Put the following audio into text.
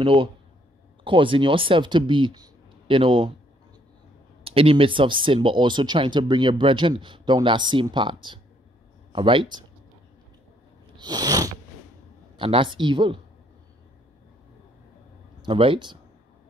Causing yourself to be in the midst of sin, but also trying to bring your brethren down that same path. All right? And that's evil. All right?